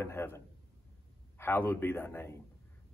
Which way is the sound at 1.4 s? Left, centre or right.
Left.